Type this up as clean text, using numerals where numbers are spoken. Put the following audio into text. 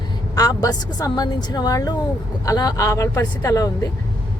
ఆ బస్సుకు సంబంధించిన వాళ్ళు అలా వాళ్ళ పరిస్థితి అలా ఉంది.